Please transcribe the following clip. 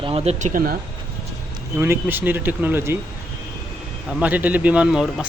আমাদের ঠিকানা unique machinery technology, Matidali বিমান মোড়।